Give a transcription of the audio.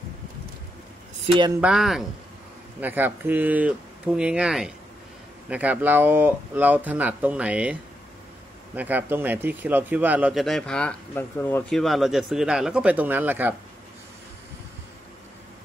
เซียนบ้าง นะครับคือพูดง่ายๆ นะครับเราถนัดตรงไหน นะครับตรงไหนที่เราคิดว่าเราจะได้พระเราคิดว่าเราจะซื้อได้แล้วก็ไปตรงนั้นแหละครับ